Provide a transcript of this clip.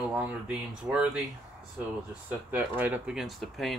No longer deems worthy, so we'll just set that right up against the pane.